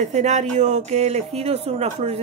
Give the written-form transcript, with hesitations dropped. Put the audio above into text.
Escenario que he elegido son unas flores.